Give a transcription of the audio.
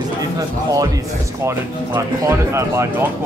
If a card is discarded by Dark.